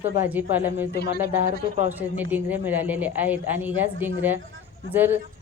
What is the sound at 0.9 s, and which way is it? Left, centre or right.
Speech, left.